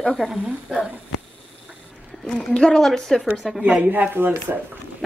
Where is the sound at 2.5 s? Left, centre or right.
Centre.